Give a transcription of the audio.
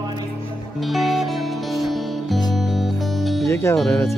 ये क्या हो रहा है वैसे?